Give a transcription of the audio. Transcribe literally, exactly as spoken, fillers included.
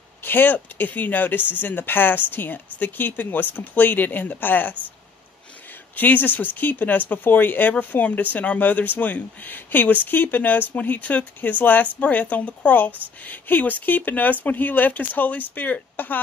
Kept, if you notice, is in the past tense. The keeping was completed in the past. Jesus was keeping us before he ever formed us in our mother's womb. He was keeping us when he took his last breath on the cross. He was keeping us when he left his Holy Spirit behind.